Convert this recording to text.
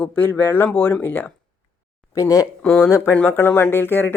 കുപ്പിയിൽ വെള്ളം പോലും ഇല്ല. പിന്നെ 3 പെൺമക്കളും വണ്ടിയിൽ കയറിയിട്ട്.